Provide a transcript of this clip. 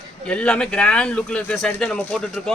எல்லாமே கிராண்ட் லுக்கில் இருக்கிற சாரி தான் நம்ம போட்டுட்ருக்கோம்.